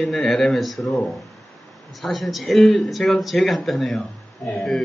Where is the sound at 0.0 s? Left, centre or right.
Centre.